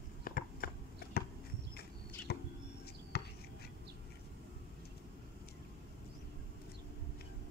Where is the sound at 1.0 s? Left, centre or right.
Left.